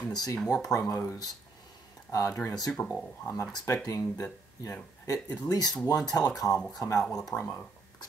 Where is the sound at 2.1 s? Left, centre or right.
Left.